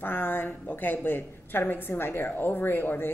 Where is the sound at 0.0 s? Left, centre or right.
Left.